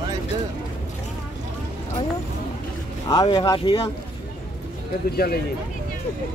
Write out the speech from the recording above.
آ ویکھ، آ ٹھیک آ کہ دوجا لئیے؟